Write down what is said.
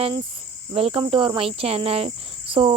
Friends, welcome to our my channel. So